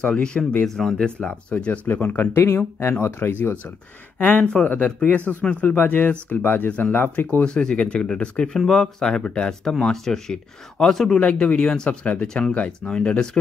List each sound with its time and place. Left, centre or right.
0.0 s speech: centre
0.7 s speech: centre
0.9 s speech: centre
1.5 s speech: left
2.4 s speech: left
3.2 s speech: left
5.8 s speech: left
7.4 s speech: centre
8.5 s speech: centre
9.0 s speech: centre
11.1 s speech: left